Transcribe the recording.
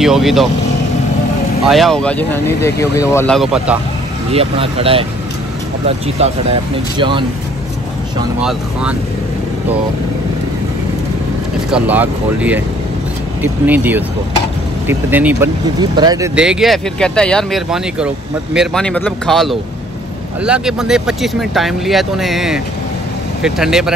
होगी तो आया होगा, जिसने नहीं देखी होगी तो वो अल्लाह को पता। ये अपना खड़ा है, अपना चीता खड़ा है, अपनी जान शाहनवाज खान। तो इसका लाक खोल लिया है, टिप नहीं दी उसको, टिप देनी बनती थी। ब्रेड दे गया, फिर कहता है यार मेहरबानी करो, मेहरबानी मतलब खा लो। अल्लाह के बंदे 25 मिनट टाइम लिया है तूने, फिर ठंडे ब्रेड।